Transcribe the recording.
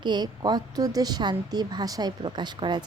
কত যে শান্তি ভাষায় প্রকাশ করা।